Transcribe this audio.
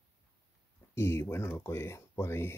Y bueno, lo que podéis.